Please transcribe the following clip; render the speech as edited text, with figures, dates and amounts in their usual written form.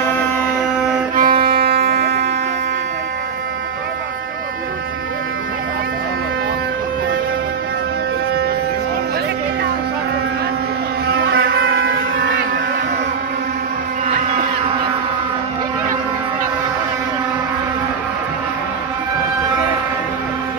(no speech)